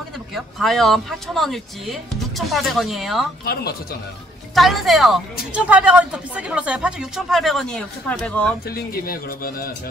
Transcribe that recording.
확인해볼게요. 과연 8,000원일지. 6,800원이에요. 팔은 맞췄잖아요. 자르세요. 6,800원이 더 비싸게 불렀어요. 6,800원이에요. 6,800원. 틀린 김에 그러면은 제가.